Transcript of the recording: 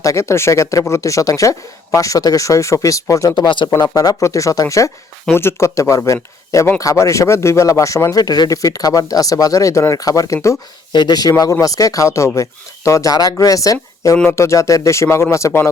থাকে, তো সেক্ষেত্রে প্রতি শতাংশে 500 থেকে 600 পিস পর্যন্ত মাছের পোনা আপনারা প্রতি শতাংশে মজুত করতে পারবেন। এবং খাবার হিসেবে দুই বেলা ভাসমান feed, ready feed খাবার আছে বাজারে, এই ধরনের খাবার কিন্তু এই দেশি মাগুর মাছকে খাওয়াতে হবে। তো যারা আগ্রহী আছেন এই উন্নত জাতের দেশি মাগুর মাছের পোনা।